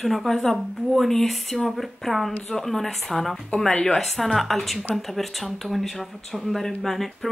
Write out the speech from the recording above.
Una cosa buonissima per pranzo, non è sana, o meglio è sana al 50%, quindi ce la faccio andare bene.